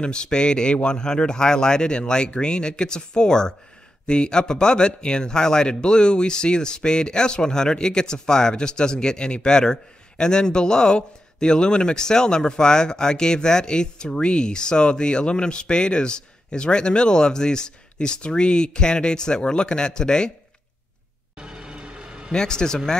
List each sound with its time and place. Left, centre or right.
0.0 s a man's voice: left
21.4 s music: right
22.3 s speech: centre